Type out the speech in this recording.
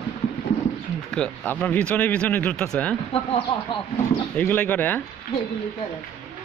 আপনার পিছনে পিছনে ধরতেছে, হ্যাঁ? এইগুলাই করে, হ্যাঁ? এগুলি করে।